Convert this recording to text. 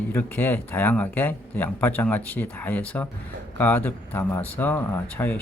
이렇게 다양하게 양파장아찌 다 해서 가득 담아서 차에.